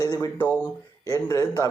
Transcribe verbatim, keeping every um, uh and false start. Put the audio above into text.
செய்துவிட்டோம் என்று.